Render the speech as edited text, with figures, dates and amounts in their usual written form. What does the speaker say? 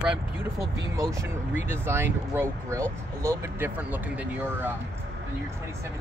Front, beautiful V-Motion redesigned row grille, a little bit different looking than your 2017.